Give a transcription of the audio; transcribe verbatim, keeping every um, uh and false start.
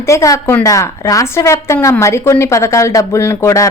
అంతేకాకుండా రాష్ట్ర వ్యాప్తంగా మరికొన్ని పథకాల డబ్బులను కూడా.